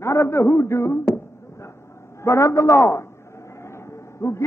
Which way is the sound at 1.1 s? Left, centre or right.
Left.